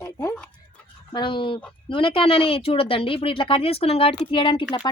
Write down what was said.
అయితే మనం నూనె క్యాన్ అని చూడొద్దండి. ఇప్పుడు ఇట్లా కట్ చేసుకున్నాం కాబట్టి తీయడానికి ఇట్లా.